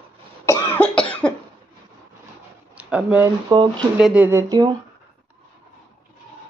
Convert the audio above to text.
अब मैं इनको खीले दे देती हूँ।